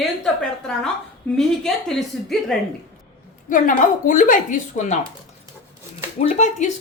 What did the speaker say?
ఏంతో పెడుతున్నానో మీకే తెలుసుద్ది. రండి. ఇదిగోండమ్మా, ఒక ఉల్లిపాయ తీసుకుందాం. ఉల్లిపాయ.